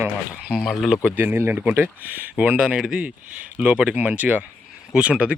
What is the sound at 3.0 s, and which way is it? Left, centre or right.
Speech, right.